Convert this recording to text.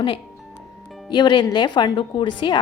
ಇವರಿಂದಲೇ fund ಕೂಡಿಸಿ.